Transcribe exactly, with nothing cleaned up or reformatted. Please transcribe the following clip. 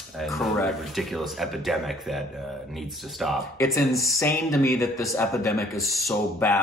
And Correct. Ridiculous epidemic that uh, needs to stop. It's insane to me that this epidemic is so bad.